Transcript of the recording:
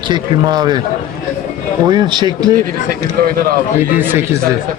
Erkek bir mavi. Oyun şekli 7'li 8'li oynar abi. 7'li 8'li.